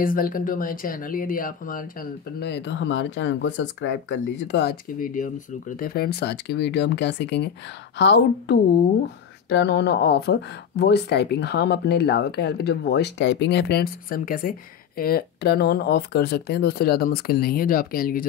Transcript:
Welcome to my channel. यदि आप हमारे चैनल पर नए हैं तो हमारे चैनल को सब्सक्राइब कर लीजिए। तो आज की वीडियो हम शुरू करते हैं। फ्रेंड्स, आज की वीडियो हम क्या सीखेंगे, how to turn on off voice typing. हम अपने लावा के पे जो वॉइस टाइपिंग है फ्रेंड्स, उसे हम कैसे turn on off कर सकते हैं। दोस्तों ज़्यादा मुश्किल नहीं है। जो आपके की।